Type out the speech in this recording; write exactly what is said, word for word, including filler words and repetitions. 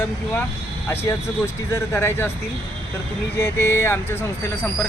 किंवा अशाच गोष्टी जर करायच्या असतील तर तुम्ही जे आहे ते आमच्या संस्थेला संपर्क.